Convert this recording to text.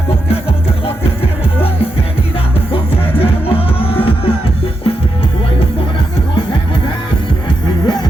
ของแท้ของแท้ของแท้แท้ว่าเฮ้ยแค่นี้นะของแท้แท้ว่า วัยรุ่นบอกกระดาษของแท้ของแท้